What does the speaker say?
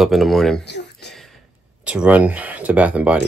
Up in the morning to run to Bath and Body.